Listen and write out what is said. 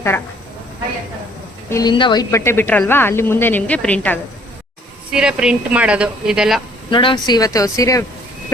ಥರ ಇಲ್ಲಿಂದ ವೈಟ್ ಬಟ್ಟೆ ಬಿಟ್ರಲ್ವಾ, ಅಲ್ಲಿ ಮುಂದೆ ನಿಮಗೆ ಪ್ರಿಂಟ್ ಆಗುತ್ತೆ. ಸೀರೆ ಪ್ರಿಂಟ್ ಮಾಡೋದು ಇದೆಲ್ಲ ನೋಡೋ. ಇವತ್ತು ಸೀರೆ.